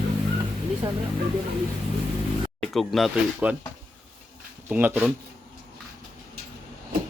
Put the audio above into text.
Ilisan ra, pwede na ilisan. Ikog nato kuan. Tunga ron.